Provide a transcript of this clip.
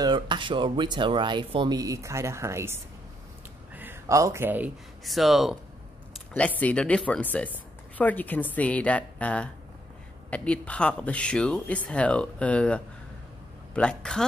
The actual retail price for me is kinda high. Okay, so let's see the differences. First, you can see that at this part of the shoe, this have a black color.